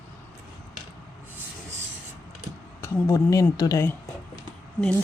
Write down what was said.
ข้างบนเน้นตัวใด เน้น